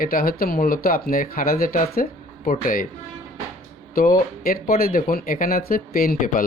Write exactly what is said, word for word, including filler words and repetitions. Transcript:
এটা হচ্ছে মূলত আপনার খাড়া যেটা আছে পোর্ট্রেট। তো এরপরে দেখুন এখানে আছে পেন পেপার।